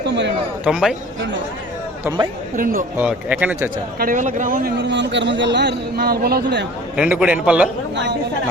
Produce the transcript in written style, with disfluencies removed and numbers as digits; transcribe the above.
90 90 2. Okay, ఎక్కడి నుంచి వచ్చారు? కడివేల గ్రామం, ఎమ్మెల్యే, కర్నూలు జిల్లా. నాలుగు పొలాలు చూడే. రెండు కూడా ఎన్ని పళ్ళు?